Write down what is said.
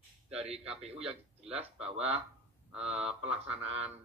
dari KPU yang jelas bahwa pelaksanaan.